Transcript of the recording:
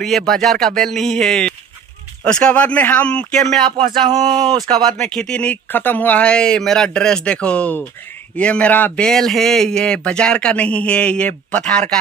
ये बाजार का बेल नहीं है। उसका बाद में हम कैंप में आ पहुंचा हूँ। उसका बाद में खेती नहीं खत्म हुआ है। मेरा ड्रेस देखो, ये मेरा बेल है, ये बाजार का नहीं है, ये पथार का।